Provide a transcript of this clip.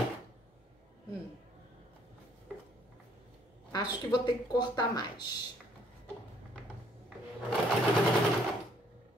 Acho que vou ter que cortar mais.